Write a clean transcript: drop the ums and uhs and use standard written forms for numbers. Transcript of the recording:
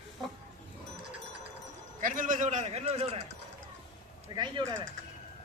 கருமேல் பேச விடாத, கருமேல் பேச விடாத, கைங்க விடாத.